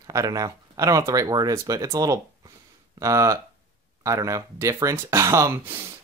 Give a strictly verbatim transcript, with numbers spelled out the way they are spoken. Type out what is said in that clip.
I don't know. I don't know what the right word is, but it's a little, uh, I don't know, different. Um,